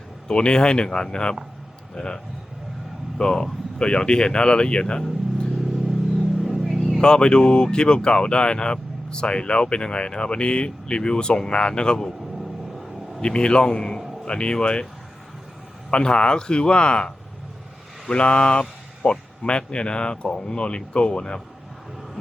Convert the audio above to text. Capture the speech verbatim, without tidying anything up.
ตัวนี้ให้หนึ่งอันนะครับนะฮะ ก็ก็อย่างที่เห็นนะรายละเอียดฮะ ก็ไปดูคลิปเก่าๆได้นะครับ ใส่แล้วเป็นยังไงนะครับ อันนี้รีวิวส่งงานนะครับผม ที่มีร่องอันนี้ไว้ ปัญหาก็คือว่า เวลาปลดแม็กเนี่ยนะฮะของ Norinco นะครับ